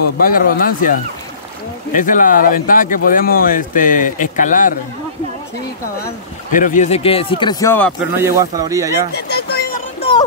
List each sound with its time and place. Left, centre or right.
0.2 s speech: left
2.0 s speech: left
6.5 s speech: left; by 7.9 s centre
8.2 s speech: centre
9.1 s a sound: left